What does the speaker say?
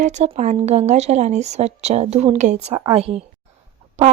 पान गंगाजलाने स्वच्छ धुवून घ्यायचं आहे.